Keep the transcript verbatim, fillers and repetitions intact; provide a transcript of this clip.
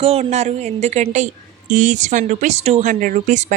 ఉన్నారు, ఎందుకంటే each one rupees two hundred rupees.